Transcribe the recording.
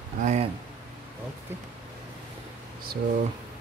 Ayan. Okay. So,